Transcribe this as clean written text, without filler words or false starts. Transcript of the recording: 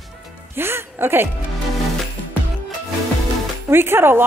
Yeah, okay. We cut a lot.